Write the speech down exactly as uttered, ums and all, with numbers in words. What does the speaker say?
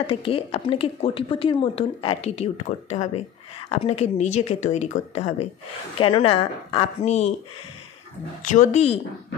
থেকে আপনাকে কোটিপতির মতন অ্যাটিটিউড করতে হবে, আপনাকে নিজেকে তৈরি করতে হবে। কেননা আপনি যদি।